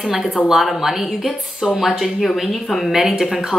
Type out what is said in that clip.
Seem like it's a lot of money. You get so much in here, ranging from many different colors.